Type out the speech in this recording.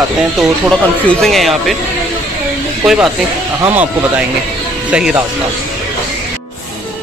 आते हैं तो थोड़ा कंफ्यूजिंग है यहाँ पे, कोई बात नहीं, हम आपको बताएंगे सही रास्ता।